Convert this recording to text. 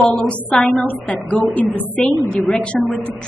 Follow signals that go in the same direction with the